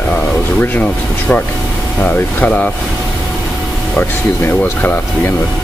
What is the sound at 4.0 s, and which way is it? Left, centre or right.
Speech, left.